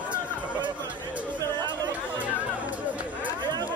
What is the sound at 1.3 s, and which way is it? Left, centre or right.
Chatter, right.